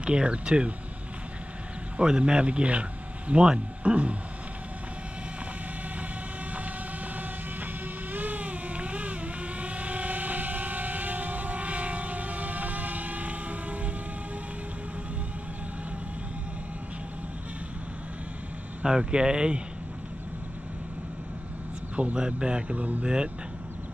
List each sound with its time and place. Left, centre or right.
0.0 s speech: right
2.0 s speech: right
7.2 s vehicle: right
18.9 s speech: right
22.1 s speech: right
22.8 s speech: right
23.0 s speech: right